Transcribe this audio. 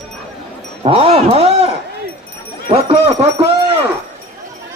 ఆహా, తక్కువ తక్కువ.